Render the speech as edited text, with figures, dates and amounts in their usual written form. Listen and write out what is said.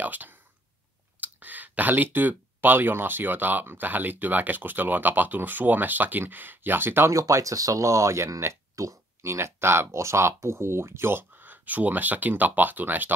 Tähän liittyy paljon asioita, tähän liittyvää keskustelua on tapahtunut Suomessakin, ja sitä on jopa itse asiassa laajennettu niin, että osa puhuu jo Suomessakin tapahtuneista.